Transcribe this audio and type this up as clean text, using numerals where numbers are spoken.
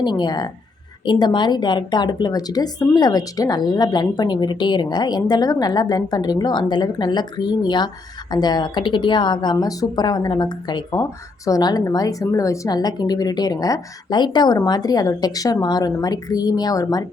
நீங்கள் இந்த மாதிரி டேரெக்டாக அடுப்பில் வச்சுட்டு சிம்மில் வச்சுட்டு நல்லா பிளெண்ட் பண்ணி விட்டுட்டே இருங்க. எந்த அளவுக்கு நல்லா பிளெண்ட் பண்ணுறீங்களோ அந்த அளவுக்கு நல்லா க்ரீமியாக அந்த கட்டி கட்டியாக ஆகாமல் சூப்பராக வந்து நமக்கு கிடைக்கும். ஸோ அதனால் இந்த மாதிரி சிம்மில் வச்சு நல்லா கிண்டி விட்டுட்டே இருங்க. லைட்டாக ஒரு மாதிரி அதோட டெக்ஸ்சர் மாறும். இந்த மாதிரி க்ரீமியாக ஒரு மாதிரி.